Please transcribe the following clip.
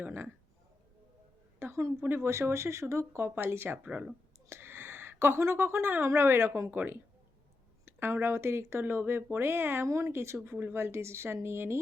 না। তখন বুড়ি বসে বসে শুধু কপালই চাপড়ালো। কখনো কখনো আমরাও এরকম করি, আমরা অতিরিক্ত লোভে পড়ে এমন কিছু ভুলভাল ডিসিশান নিয়ে নিই।